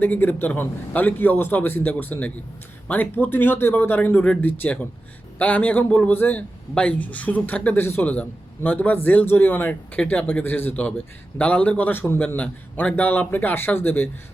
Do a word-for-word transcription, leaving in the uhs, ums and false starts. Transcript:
থেকে গ্রেপ্তার হন, তাহলে কী অবস্থা হবে চিন্তা করছেন নাকি? মানে প্রতিনিয়ত এভাবে তারা কিন্তু রেট দিচ্ছে এখন। তাই আমি এখন বলবো যে ভাই, সুযোগ থাকলে দেশে চলে যান, নয়তোবা জেল জরিমানা খেটে আপনাকে দেশে যেতে হবে। দালালদের কথা শুনবেন না, অনেক দালাল আপনাকে আশ্বাস দেবে।